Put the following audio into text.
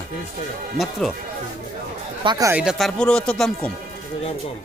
মাত্র পাকা এটা, তারপরেও এত দাম কম। দাম কম।